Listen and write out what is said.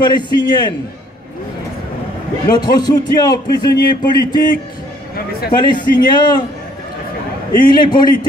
Palestinienne. Notre soutien aux prisonniers politiques palestiniens, et il est politique.